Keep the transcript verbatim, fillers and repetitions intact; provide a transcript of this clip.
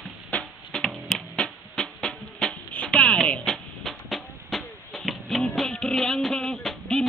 Stare in quel triangolo di